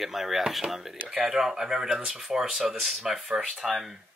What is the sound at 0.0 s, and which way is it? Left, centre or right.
Speech, centre.